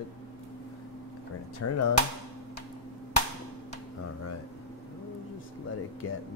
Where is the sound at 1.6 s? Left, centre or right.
Left.